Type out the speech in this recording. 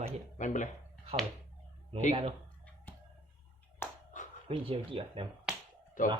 เหี้ย มันไปเลย เข้าเลยหนูได้ดู เฮ้ยเชียวกี่อ่ะเดี๋ยว จบ